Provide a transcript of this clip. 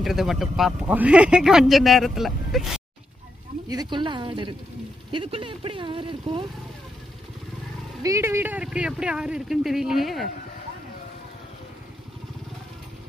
மட்டும் பார்ப்போம் கொஞ்ச நேரத்தில். இதுக்குள்ள ஆடு இருக்கு. இதுக்குள்ள எப்படி ஆறு இருக்கும்? வீடு வீடா இருக்கு, எப்படி ஆறு இருக்குன்னு தெரியலையே.